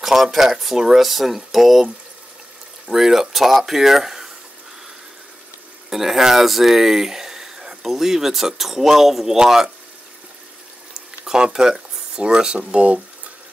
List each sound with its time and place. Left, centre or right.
0.0 s speech: centre
2.9 s speech: centre
5.9 s speech: centre
11.3 s speech: right